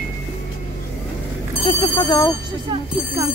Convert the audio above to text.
Wszyscy wchodzą.